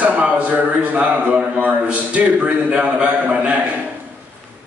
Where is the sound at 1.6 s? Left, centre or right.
Right.